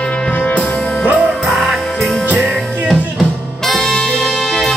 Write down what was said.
The rocking chair gets it.